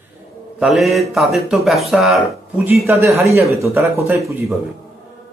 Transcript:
তাহলে তাদের তো ব্যবসার পুঁজি তাদের হারিয়ে যাবে, তো তারা কোথায় পুঁজি পাবে?